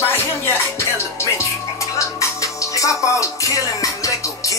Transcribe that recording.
By him, yeah, in elementary. Stop all the killing and let go get.